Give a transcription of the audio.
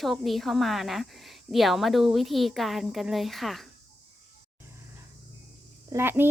ชคดีเข้ามานะ เดี๋ยวมาดูวิธีการกันเลยค่ะ และนี่